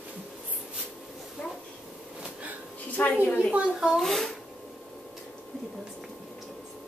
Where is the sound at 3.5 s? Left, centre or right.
Centre.